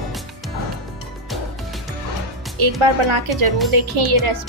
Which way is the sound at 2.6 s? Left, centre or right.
Right.